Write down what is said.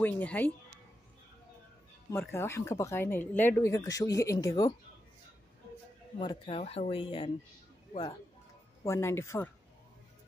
Weyn yahay. Marka waxaan ka baqaa inay leedhu iga gasho, iga engego. Marka waxa weeyaan waa 94.